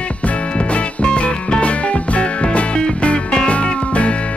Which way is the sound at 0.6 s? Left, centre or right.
Left.